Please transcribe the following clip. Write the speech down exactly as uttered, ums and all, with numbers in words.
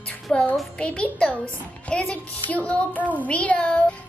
twelve bebitos. It is a cute little burrito.